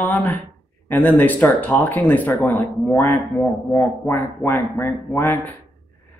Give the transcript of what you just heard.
And then they start talking. They start going like whack, whack, whack, whack, whack, whack, whack.